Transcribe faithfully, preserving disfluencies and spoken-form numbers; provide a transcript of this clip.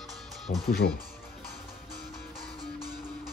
Bon Poujo.